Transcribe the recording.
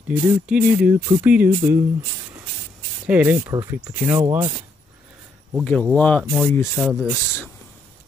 Do do do do do poopy doo boo. Hey, it ain't perfect, but you know what? We'll get a lot more use out of this.